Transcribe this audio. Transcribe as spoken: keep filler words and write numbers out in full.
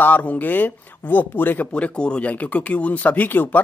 तार होंगे वो पूरे के पूरे कोर हो जाएंगे, क्योंकि उन सभी के ऊपर।